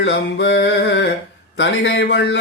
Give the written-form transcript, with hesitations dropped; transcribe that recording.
விளம்ப Thanigai வள்ள.